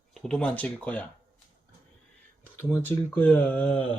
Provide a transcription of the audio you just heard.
도도만 찍을 거야. 도도만 찍을 거야.